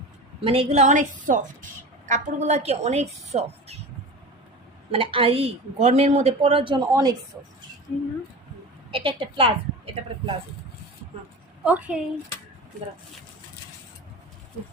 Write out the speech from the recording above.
মানে এগুলো অনেক সফট, কাপড়গুলো কি অনেক সফট, মানে গরমের মধ্যে পরার জন্য অনেক সফট। এটা একটা প্লাজো, এটা পরে প্লাজো। ওকে। দাঁড়াও।